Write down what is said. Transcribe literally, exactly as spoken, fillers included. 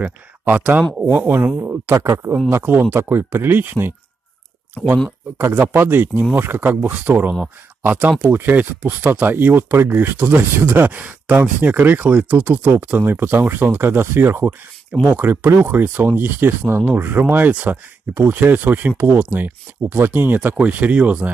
А там он, он, так как наклон такой приличный, он, когда падает, немножко как бы в сторону, а там получается пустота. И вот прыгаешь туда-сюда, там снег рыхлый, тут утоптанный, потому что он, когда сверху мокрый плюхается, он, естественно, ну, сжимается и получается очень плотный. Уплотнение такое серьезное.